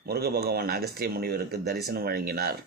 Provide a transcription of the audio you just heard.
முருக பகவான் அகஸ்திய முனிவருக்கு தரிசனம் வழங்கினார்.